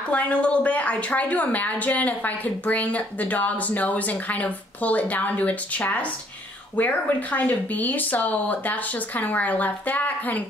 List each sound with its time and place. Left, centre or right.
0.1 s a woman's voice: centre